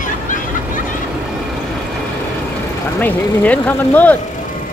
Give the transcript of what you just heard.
มันไม่เห็นครับมันมืด